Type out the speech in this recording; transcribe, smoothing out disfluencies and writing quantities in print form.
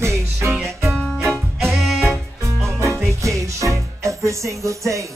Vacation, yeah, I'm on vacation every single day.